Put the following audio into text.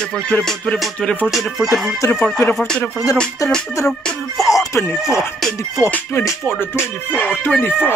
24, 24, 24, 24, 24, 24, 24, 24, 24, 24, 24, 24, 24, 24, 24, 24.